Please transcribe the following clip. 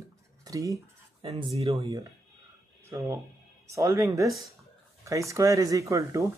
3 and 0 here. So solving this, chi-square is equal to